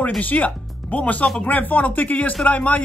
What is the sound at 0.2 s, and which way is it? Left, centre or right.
Speech, left.